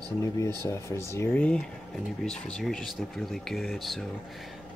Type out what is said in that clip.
Anubias fraseri. Anubias fraseri just look really good. So.